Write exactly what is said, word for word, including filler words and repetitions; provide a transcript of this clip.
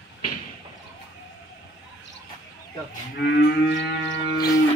चल।